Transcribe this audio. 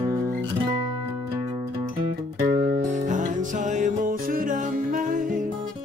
Hän sai mun sydämen.